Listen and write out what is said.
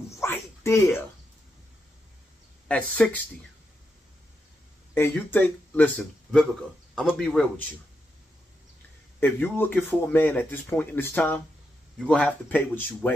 Right there at 60. And you think, listen, Vivica, I'm going to be real with you. If you're looking for a man at this point in this time, you're going to have to pay what you weigh.